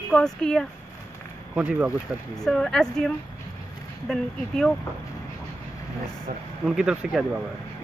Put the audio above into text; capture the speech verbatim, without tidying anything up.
Cause की है। कौन सी विभाग को शिकायत की? Sir S D M, then E T O. उनकी तरफ से क्या जवाब आया?